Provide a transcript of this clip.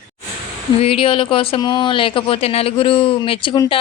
వీడియోల కోసమో లేకపోతే నలుగురు మెచ్చుకుంటారు.